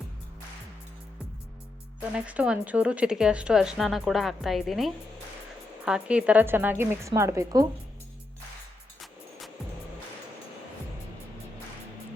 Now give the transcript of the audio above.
So next ಒಂಚೂರು ಚಿಟಿಕೆಯಷ್ಟು ಅರಿಶಿನ ಕೂಡ ಹಾಕ್ತಾಯಿದ್ದೀನಿ. ಹಾಕಿ ಈ ಥರ ಚೆನ್ನಾಗಿ ಮಿಕ್ಸ್ ಮಾಡಬೇಕು.